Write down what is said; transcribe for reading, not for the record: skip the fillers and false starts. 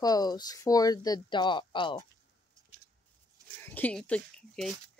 Closed for the dog. Oh. Keep the gate.